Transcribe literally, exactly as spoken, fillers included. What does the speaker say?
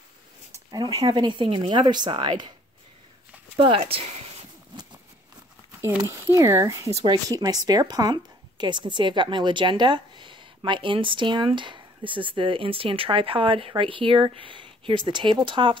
I don't have anything in the other side, but in here is where I keep my spare pump. You guys can see I've got my Lagenda, my in-stand. This is the in-stand tripod right here. Here's the tabletop.